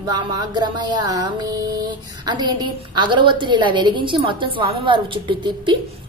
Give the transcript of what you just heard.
వామాగ్రమయామి. అంటే ఏంటి, అగరవత్తులు ఇలా వెలిగించి మొత్తం స్వామివారి చుట్టూ తిప్పి.